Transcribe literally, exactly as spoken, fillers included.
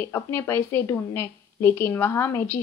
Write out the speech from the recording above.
अपने पैसे ढूंढने, लेकिन वहां।